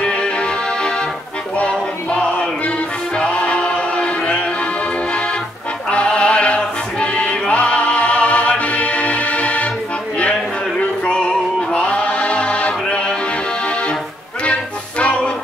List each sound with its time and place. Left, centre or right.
0.0 s music: left
3.2 s choir: left
5.9 s music: left
11.1 s music: left
14.4 s music: left